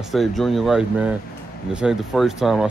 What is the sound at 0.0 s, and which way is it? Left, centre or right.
Speech, centre.